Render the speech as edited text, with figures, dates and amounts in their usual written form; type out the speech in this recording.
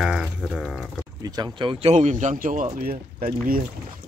វាចង់ចូលចូលវាមិនចង់ចូលអត់វាតែវា។